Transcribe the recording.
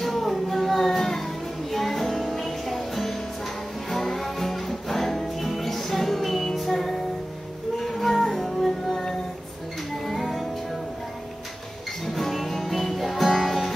ช่วงเวลานั้นยังไม่เคยจางหายวันที่ฉันมีเธอ ไม่ว่าเวลาจะนานเท่าไร ฉันลืมไม่ได้